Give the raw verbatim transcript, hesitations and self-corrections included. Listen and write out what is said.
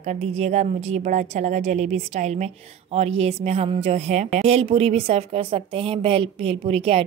कर दीजिएगा। मुझे ये बड़ा अच्छा लगा जलेबी स्टाइल में। और ये इसमें हम जो है भेल पूरी भी सर्व कर सकते हैं। भेल भेल पूरी के।